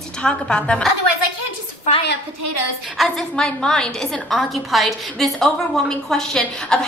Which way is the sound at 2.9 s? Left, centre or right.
Centre.